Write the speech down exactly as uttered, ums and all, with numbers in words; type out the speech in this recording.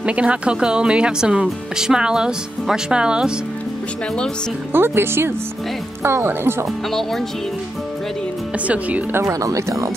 Making hot cocoa, maybe have some marshmallows, marshmallows. Marshmallows. Oh, look, there she is. Hey. Oh, an angel. I'm all orangey and ready and That's so cute. A Ronald McDonald.